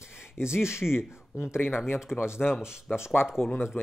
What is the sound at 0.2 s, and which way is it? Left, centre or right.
Speech, left.